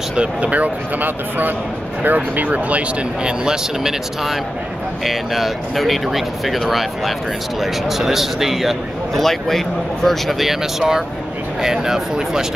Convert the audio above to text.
The barrel can come out the front, the barrel can be replaced in less than a minute's time, and no need to reconfigure the rifle after installation. So this is the lightweight version of the MSR, and fully fleshed